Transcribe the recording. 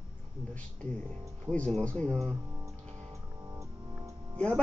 出して、ポイズンが遅いな。やば。